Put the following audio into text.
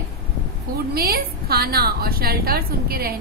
Food means खाना और shelters उनके रहने।